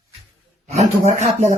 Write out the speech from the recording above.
आणतो बरं का आपल्याला.